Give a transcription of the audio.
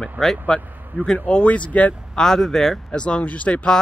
right? But you can always get out of there as long as you stay positive.